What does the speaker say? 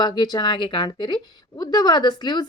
ಆಗಿ ಚೆನ್ನಾಗಿ ಕಾಣ್ತೀರಿ. ಉದ್ದವಾದ ಸ್ಲೀವ್ಸ್.